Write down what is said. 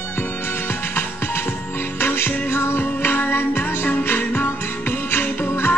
有时候我懒得像只猫，脾气不好。